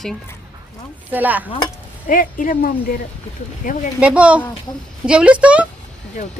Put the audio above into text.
चला. ए, इला मम दे रे इथून. हे बघ. बेबो, जेवलीस तू? जेवते.